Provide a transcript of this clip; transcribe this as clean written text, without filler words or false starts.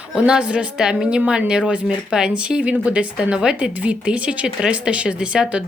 У нас зросте мінімальний розмір пенсії, він буде становити 2361